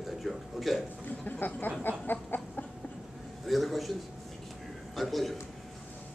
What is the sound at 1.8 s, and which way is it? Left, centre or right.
Chicken, left.